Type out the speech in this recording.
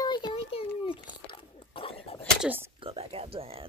Let's just go back outside.